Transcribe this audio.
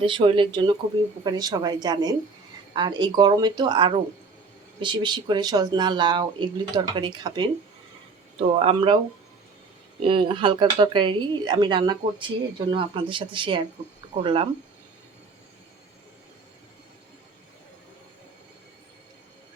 শরীরের জন্য খুবই উপকারী, সবাই জানেন। আর এই গরমে তো আরও বেশি বেশি করে সজনা, লাউ এগুলি তরকারি খাবেন। তো আমরাও হালকা তরকারি আমি রান্না করছি, এর জন্য আপনাদের সাথে শেয়ার করলাম।